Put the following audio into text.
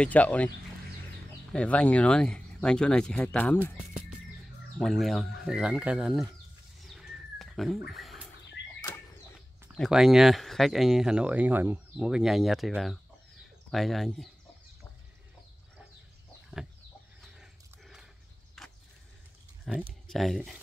Chậu này, để vanh của nó này, vanh chỗ này chỉ 28 này. Ngoằn nghèo, rắn cá rắn này. Đấy. Có anh khách anh Hà Nội anh hỏi mua cái nhà Nhật thì vào quay cho anh. Đấy. Đấy, chảy đấy.